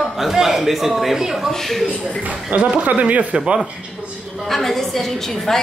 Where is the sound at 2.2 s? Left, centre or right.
Right.